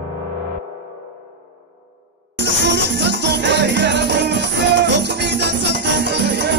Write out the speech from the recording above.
الحروف تطوم فوق ميدان تطوم.